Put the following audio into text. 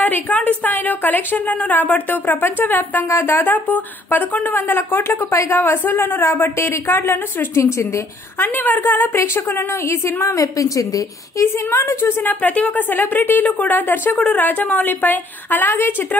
Record స్థాయిలో కలెక్షన్లను రాబడుతూ ప్రపంచవ్యాప్తంగా దాదాపు 1100 కోట్లకు పైగా వసూళ్లను రాబట్టి రికార్డులను సృష్టించింది. అన్ని వర్గాల ప్రేక్షకులను ఈ సినిమా మెప్పించింది. ఈ సినిమాను చూసిన ప్రతి ఒక్క సెలబ్రిటీలు కూడా దర్శకుడు రాజమౌళిపై అలాగే చిత్ర